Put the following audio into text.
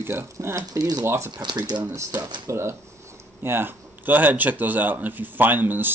They use lots of paprika in this stuff, but yeah, go ahead and check those out, and if you find them in the